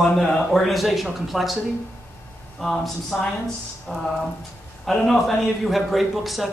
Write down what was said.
On organizational complexity, some science. I don't know if any of you have GreatBook sets.